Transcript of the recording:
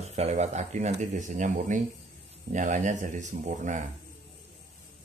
Sudah lewat aki nanti DC-nya murni, nyalanya jadi sempurna.